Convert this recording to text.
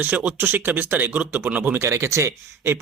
উচ্চশিক্ষা বিস্তারে গুরুত্বপূর্ণ ভূমিকা রেখেছে। এই।